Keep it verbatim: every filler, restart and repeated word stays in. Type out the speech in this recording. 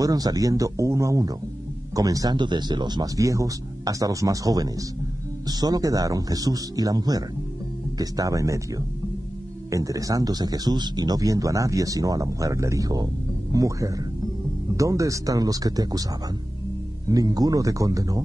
Fueron saliendo uno a uno, comenzando desde los más viejos hasta los más jóvenes. Solo quedaron Jesús y la mujer, que estaba en medio. Enderezándose Jesús y no viendo a nadie sino a la mujer, le dijo: Mujer, ¿dónde están los que te acusaban? ¿Ninguno te condenó?